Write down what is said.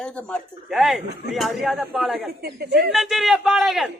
எழுத மாட்டு. ஏய், நீ அறியாத பாலகன், சின்னஞ்சிறிய பாலகன்.